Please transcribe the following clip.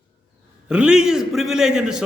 Religious privilege என்று.